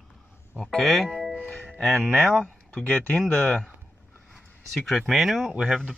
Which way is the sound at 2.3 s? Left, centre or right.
Left.